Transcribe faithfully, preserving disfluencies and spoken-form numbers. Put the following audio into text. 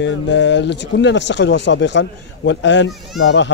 التي كنا نفتقدها سابقا والآن نراها.